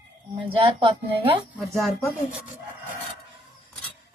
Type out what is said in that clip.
మరి జారిపోతున్నాయిగా. మరి జారిపోతాయి.